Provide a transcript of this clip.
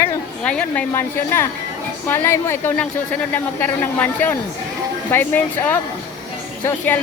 Ngayon may mansion na. Malay mo, ikaw nang susunod na magkaroon ng mansion. By means of social.